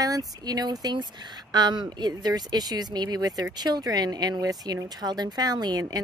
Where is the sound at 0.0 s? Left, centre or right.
Right.